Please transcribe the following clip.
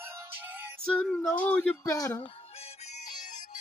To know you better.